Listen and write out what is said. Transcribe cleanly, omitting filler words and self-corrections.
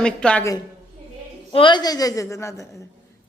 একটু আগে ওই যে যে যে না।